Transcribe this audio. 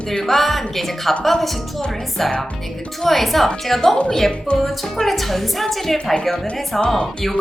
들과 함께 이제 갓바바시 투어를 했어요. 네, 그 투어에서 제가 너무 예쁜 초콜릿 전사지를 발견을 해서 이